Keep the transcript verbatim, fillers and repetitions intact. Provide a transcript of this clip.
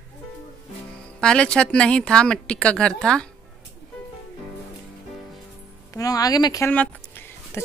पहले छत नहीं था, मिट्टी का घर था। तुम लोग आगे में खेल मत। तो।